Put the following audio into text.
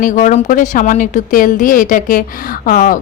গরম করে সামান্য একটু তেল দিয়ে এটাকে